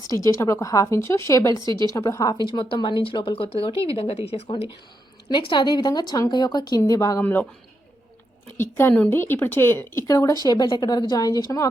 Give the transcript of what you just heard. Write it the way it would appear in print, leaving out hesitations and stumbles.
Stitch చేసినప్పుడు ఒక half inch, shape belt stitch చేసినప్పుడు హాఫ్ ఇంచ్, మొత్తం 1 ఇంచ్ లోపలికి వస్తుంది కాబట్టి ఈ విధంగా తీసేసుకోండి. నెక్స్ట్ అదేవిధంగా చంక యొక్క కింది భాగంలో ఇక్కడ నుండి ఇప్పుడు ఇక్కడ కూడా షేప్ బెల్ట్ ఎక్కడి వరకు జాయిన్ చేసినామో.